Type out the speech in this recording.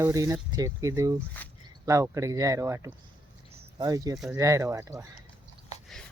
નવરી નથી, કીધું લાવો કડીક જાહેર વાટું. આવી ગયો તો જાહેર વાટવા.